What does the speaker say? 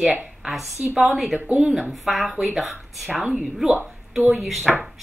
细胞内的功能发挥的强与弱、多与少。